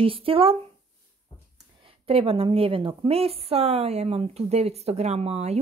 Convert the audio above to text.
Čistila. Treba nam mljevenog mesa, ja imam tu 900 grama.